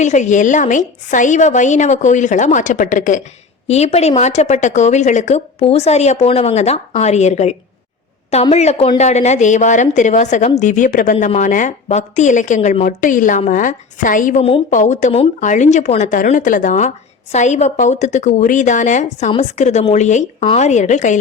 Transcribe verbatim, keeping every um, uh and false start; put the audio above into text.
கோவில்கள் எல்லாமே சைவ வைணவ கோயில்களா மாற்றப்பட்டிருக்கு. இப்படி மாற்றப்பட்ட கோவில்களுக்கு பூசாரியா போனவங்க தான் ஆரியர்கள். தமிழ்ல கொண்டாடின தேவாரம், திருவாசகம், திவ்ய பிரபந்தமான பக்தி இலக்கியங்கள் மட்டும் இல்லாம சைவமும் பௌத்தமும் அழிஞ்சு போன தருணத்துல தான் சைவ பௌத்தத்துக்கு உரிதான சமஸ்கிருத மொழியை ஆரியர்கள் கையில்.